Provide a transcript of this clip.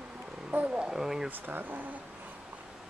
I think it's that.